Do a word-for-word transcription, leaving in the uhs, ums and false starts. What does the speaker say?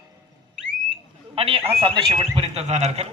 आणि हा सामना शेवटपर्यंत जाणार का?